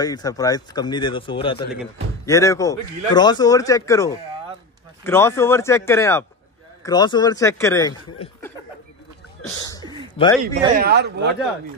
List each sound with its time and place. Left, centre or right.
0.0 s a man's voice: centre
9.6 s a sound: centre
10.1 s a man's voice: centre
10.8 s speech: right